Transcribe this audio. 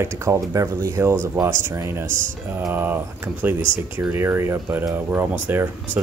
Like to call the Beverly Hills of Las Terrenas, completely secured area, but we're almost there. So.